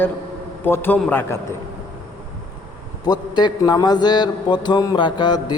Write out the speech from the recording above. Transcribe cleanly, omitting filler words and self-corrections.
প্রথম রাকাতে, প্রত্যেক নামাজের প্রথম রাকাত।